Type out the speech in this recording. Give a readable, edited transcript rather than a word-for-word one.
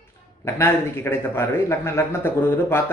லக்னாதிபதிக்கு கிடைத்த பார்வை, லக்னத்தை குரு பார்த்தா.